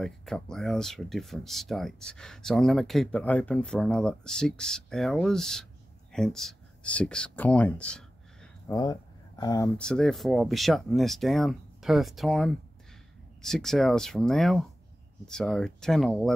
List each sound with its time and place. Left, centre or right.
0.0 s speech: centre
9.4 s speech: centre
9.8 s speech: centre